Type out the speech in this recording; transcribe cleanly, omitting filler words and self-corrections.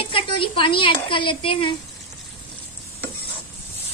एक कटोरी पानी ऐड कर लेते हैं।